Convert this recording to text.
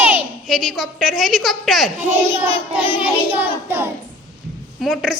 Helicopter, helicopter. Helicopter, helicopter. Motor.